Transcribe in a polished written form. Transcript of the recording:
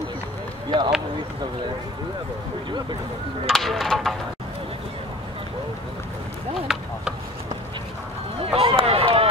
Yeah, Alvarez is over there. We do have bigger. Going.